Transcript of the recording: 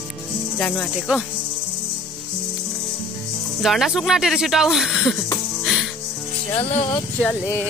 जानु आँटेको। झर्ना सुक्न आँटेर छिटो आऊ। चलो चले।